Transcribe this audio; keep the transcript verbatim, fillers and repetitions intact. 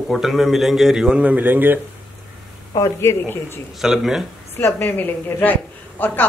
Cotton में मिलेंगे, rayon में मिलेंगे। और ये देखिए जी, स्लब में स्लब में मिलेंगे, राइट। और।